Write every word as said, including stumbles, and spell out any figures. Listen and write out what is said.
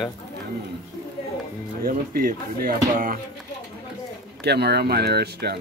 Yeah, man. Yeah, my people, they have a cameraman restaurant.